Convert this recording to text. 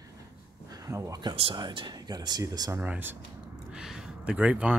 I'll walk outside. You gotta see the sunrise. The grapevine.